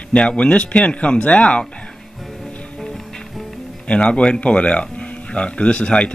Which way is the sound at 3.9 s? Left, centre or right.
Left.